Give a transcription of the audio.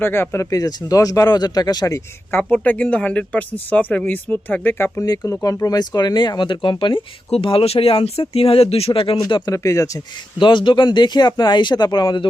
টাকা আপনারা পেয়ে যাচ্ছেন, 10-12 হাজার টাকা শাড়ি। কাপড়টা কিন্তু 100% সফট এবং স্মুথ থাকবে। কাপড় নিয়ে কোনো কম্প্রোমাইজ করে নেই আমাদের কোম্পানি। খুব ভালো শাড়ি আনছে, 3200 টাকার মধ্যে আপনারা পেয়ে যাচ্ছেন। 10 দোকান দেখে আপনার আইসা তারপর আমাদের।